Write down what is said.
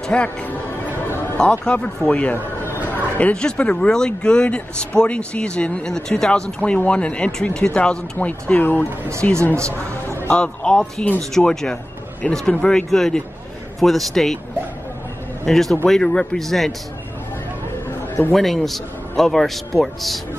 Tech, all covered for you. And it's just been a really good sporting season in the 2021 and entering 2022 seasons of all teams Georgia. And it's been very good for the state and just a way to represent the winnings of our sports.